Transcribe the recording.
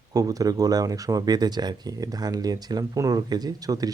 কবুতরের গোলায় অনেক সময় বেঁধে যায় আর কি। এই ধান নিয়েছিলাম 15 কেজি, 34।